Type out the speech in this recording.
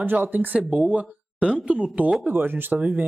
Ela tem que ser boa tanto no topo, igual a gente está vivendo,